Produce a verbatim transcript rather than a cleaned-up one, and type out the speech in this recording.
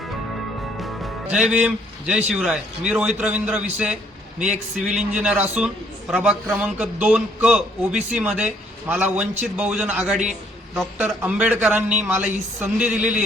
जय भीम, जय शिवराय. मी Rohit Ravindra vice. मी एक civil engineer असून प्रभाग क्रमांक दोन क ओबीसी मध्ये मला वंचित बहुजन आघाडी डॉक्टर आंबेडकरांनी मला ही संधी दिलेली.